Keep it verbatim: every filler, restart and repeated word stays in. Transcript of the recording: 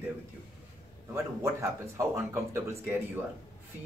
There with you. No matter what happens, how uncomfortable, scary you are, feel.